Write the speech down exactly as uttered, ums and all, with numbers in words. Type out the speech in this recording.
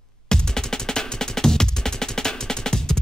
(no speech)